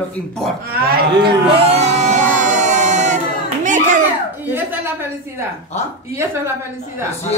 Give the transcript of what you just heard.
Lo que importa. Ay, y esa es la felicidad. ¿Ah? Y esa es la felicidad.